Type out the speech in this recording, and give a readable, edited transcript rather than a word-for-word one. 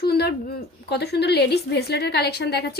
কত সুন্দর ladies ব্রেসলেটের collection দেখাচ্ছি।